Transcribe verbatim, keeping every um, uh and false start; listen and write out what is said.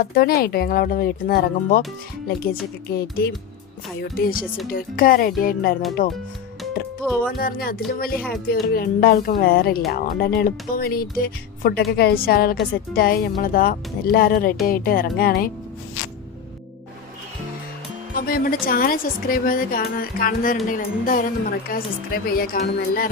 പത്ത് മണിയായിട്ടോ ഞങ്ങളവിടെ വീട്ടിൽ നിന്ന് ഇറങ്ങുമ്പോൾ. ലഗേജൊക്കെ കയറ്റി ഫൈവട്ടി ഷെസുട്ടി ഒക്കെ റെഡി ആയിട്ടുണ്ടായിരുന്നു കേട്ടോ. ട്രിപ്പ് പോകാന്ന് പറഞ്ഞാൽ അതിലും വലിയ ഹാപ്പി അവർക്ക് രണ്ടാൾക്കും വേറെ ഇല്ല. അതുകൊണ്ട് തന്നെ എളുപ്പം എണീറ്റ് ഫുഡൊക്കെ കഴിച്ച ആളുകളൊക്കെ സെറ്റായി നമ്മളിതാ എല്ലാവരും റെഡി ആയിട്ട് ഇറങ്ങുകയാണേ. അപ്പോൾ നമ്മുടെ ചാനൽ സബ്സ്ക്രൈബ് ചെയ്ത് കാണാ കാണുന്നവരുണ്ടെങ്കിൽ എന്തായാലും ഒന്ന് മറക്കാതെ സബ്സ്ക്രൈബ് ചെയ്യുക. കാണുന്ന എല്ലാവരും.